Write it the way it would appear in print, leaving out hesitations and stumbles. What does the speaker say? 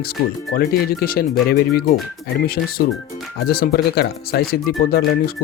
School, quality education wherever we go. Admission सुरू. आजच संपर्क करा, साई सिद्धी पोद्दार लर्निंग स्कूल.